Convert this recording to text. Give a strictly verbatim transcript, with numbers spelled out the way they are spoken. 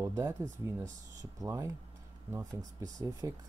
That is venous supply, nothing specific.